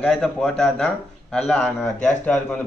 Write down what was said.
வெங்காயத்தை போட்டால் தான் நல்லா டேஸ்ட்டாக இருக்கும். அந்த.